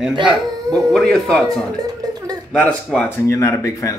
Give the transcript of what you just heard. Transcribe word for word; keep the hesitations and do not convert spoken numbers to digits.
And how, what, what are your thoughts on it? A lot of squats, and you're not a big fan of